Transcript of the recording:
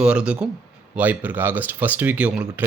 வர்றதுக்கும் வாய்ப்பு இருக்குது. ஆகஸ்ட் ஃபஸ்ட் வீக்கே உங்களுக்கு.